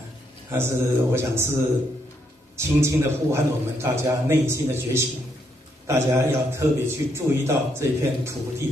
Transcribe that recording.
但是我想是轻轻的呼唤我们大家内心的觉醒，大家要特别去注意到这片土地。